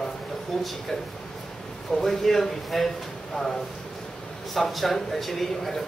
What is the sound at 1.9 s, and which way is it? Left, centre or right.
Speech, centre.